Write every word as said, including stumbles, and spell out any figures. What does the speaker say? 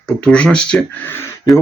Потужності. Його.